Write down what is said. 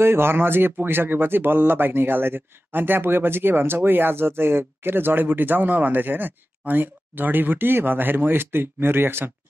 घर नजिकै पुगिसकेपछि बल्ल बाइक निकाल्दै थियो। अनि त्यहाँ पुगेपछि के भन्छ, ओइ आज चाहिँ के अरे जडीबुटी जाउँ न भन्दै थियो होइन। अनि जडीबुटी भन्दाखेरि म यस्तै मेरो रियाक्सन।